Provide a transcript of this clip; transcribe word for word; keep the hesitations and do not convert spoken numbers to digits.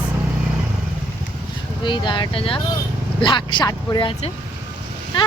শুধু এই দাদাটা যা ব্ল্যাক শার্ট পরে আছে।